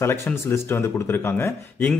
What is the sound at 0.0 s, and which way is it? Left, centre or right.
A man's voice, left.